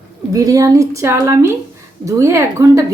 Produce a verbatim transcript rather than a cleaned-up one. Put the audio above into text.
বিরিয়ানির চাল আমি ধুয়ে এক ঘন্টা।